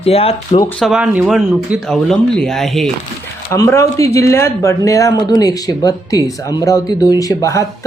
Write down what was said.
या लोकसभा निवडणुकीत अवलंबली आहे. अमरावती जिल्ह्यात बडनेरामधून 132, अमरावती 272.